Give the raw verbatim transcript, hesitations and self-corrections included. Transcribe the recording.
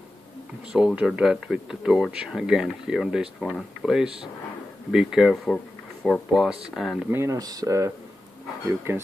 Solder that with the torch again here on this one place. Be careful for plus and minus. Uh, you can.